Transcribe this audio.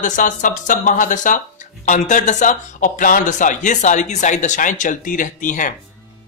दशा, सब सब महादशा, अंतरदशा और प्राण दशा, ये सारी की सारी दशाएं चलती रहती हैं।